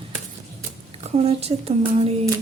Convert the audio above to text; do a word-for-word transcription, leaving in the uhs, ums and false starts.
ခေါ်လာချစ်သမားလေး။